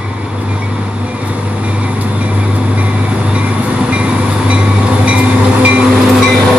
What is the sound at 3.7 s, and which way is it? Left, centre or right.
Train, centre.